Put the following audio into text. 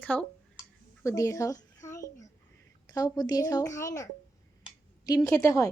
খাও, ফু দিয়ে খাও, খাও, ফু দিয়ে খাও। ডিম খেতে হয়।